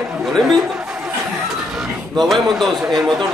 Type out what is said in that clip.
Yo lo invito. Nos vemos entonces en el motor.